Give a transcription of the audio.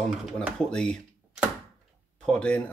On, but when I put the pod in,